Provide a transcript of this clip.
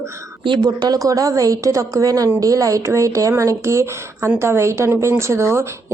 ఈ బుట్టలు కూడా వెయిట్ తక్కువేనండి, లైట్ వెయిటే, మనకి అంత వెయిట్ అనిపించదు.